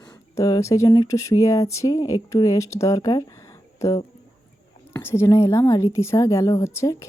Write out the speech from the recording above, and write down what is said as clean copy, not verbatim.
তো সেই জন্য একটু শুয়ে আছি, একটু রেস্ট দরকার, তো সেই জন্য এলাম। আর রীতিশা গেল হচ্ছে।